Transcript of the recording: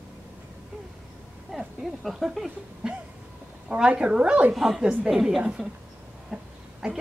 Yeah, it's beautiful. Or I could really pump this baby up. I